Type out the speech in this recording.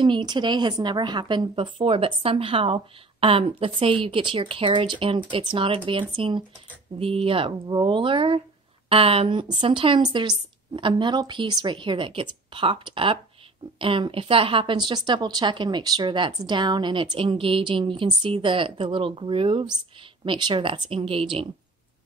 Me today has never happened before, but somehow, let's say you get to your carriage and it's not advancing the roller. Sometimes there's a metal piece right here that gets popped up. If that happens, just double check and make sure that's down and it's engaging. You can see the little grooves. Make sure that's engaging.